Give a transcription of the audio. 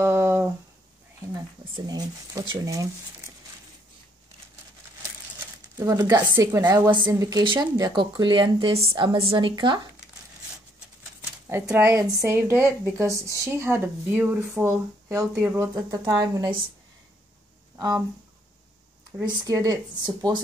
Hang on, what's the name? What's your name? The one that got sick when I was in vacation, the Cochleanthes amazonica. I tried and saved it because she had a beautiful healthy root at the time when I rescued it.